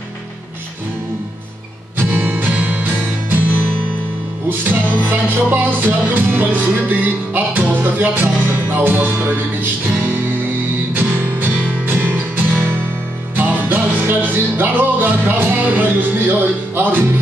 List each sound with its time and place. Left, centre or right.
2.0 s music: right
13.4 s music: right